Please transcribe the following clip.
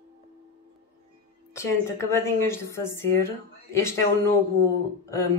Gente, acabadinhas de fazer. Este é o novo.